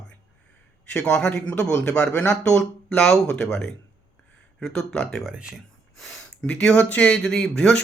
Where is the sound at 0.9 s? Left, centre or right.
Centre.